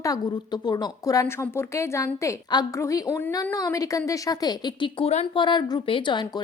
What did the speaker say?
গুরুত্বপূর্ণ। কোরআন সম্পর্কে জানতে আগ্রহী অন্যান্য আমেরিকানদের সাথে একটি কোরআন পড়ার গ্রুপে জয়েন করে।